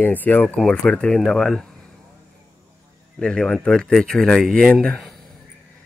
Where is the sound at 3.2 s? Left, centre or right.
Centre.